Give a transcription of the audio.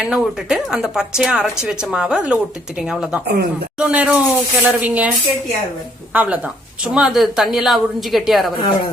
எண்ணெய் விட்டுட்டு அந்த பச்சையா அரைச்சி வச்ச மாவை அதுல ஊட்டிட்டீங்க, அவ்வளவுதான். எவ்வளவு நேரம் கிளறுவீங்க? கெட்டியாகிற வரைக்கும். அவ்வளவுதான். சும்மா அது தண்ணியெல்லாம் உறிஞ்சி கட்டியார வரைக்கும்.